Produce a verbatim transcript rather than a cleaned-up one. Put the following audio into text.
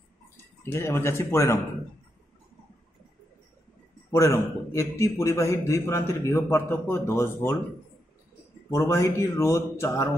ঠিক আছে, এবার যাচ্ছি পরের অঙ্ক। পরের অঙ্ক, একটি পরিবাহীর দুই প্রান্তের বিভব পার্থক্য দশ ভোল্ট, প্রবাহীটির রোধ চার।